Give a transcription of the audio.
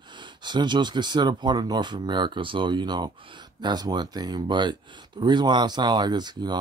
Central is considered part of North America, so, you know, that's one thing. But the reason why I sound like this, you know,